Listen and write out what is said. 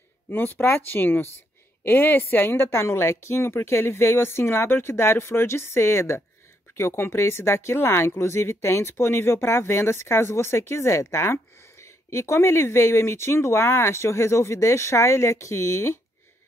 Nos pratinhos. Esse ainda tá no lequinho porque ele veio assim lá do Orquidário Flor de Seda. Porque eu comprei esse daqui lá, inclusive tem disponível para venda se caso você quiser, tá? E como ele veio emitindo haste, eu resolvi deixar ele aqui.